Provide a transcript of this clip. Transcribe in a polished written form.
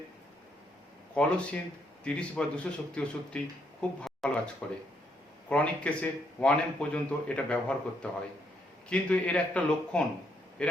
Colocynth 30 বা 200 শক্তি ওষুধটি খুব ভালো কাজ করে। ক্রনিক কেসে 1 ml পর্যন্ত এটা ব্যবহার করতে হয়। কিন্তু এর একটা লক্ষণ, এর